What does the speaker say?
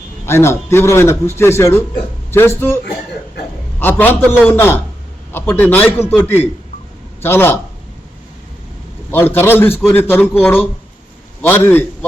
ఆయన తీవ్రమైన కృషి చేశాడు. చేస్తూ ఆ ప్రాంతంలో ఉన్న అప్పటి నాయకులతోటి చాలా వాళ్ళు కర్రలు తీసుకొని తరుముకోవడం, వారిని.